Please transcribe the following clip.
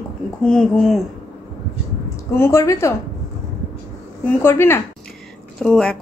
ঘুমু ঘুমু ঘুমু করবি তো? ঘুমু করবি না তো?